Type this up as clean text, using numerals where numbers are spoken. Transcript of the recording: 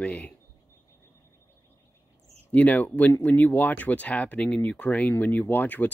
Me. You know, when you watch what's happening in Ukraine, when you watch what's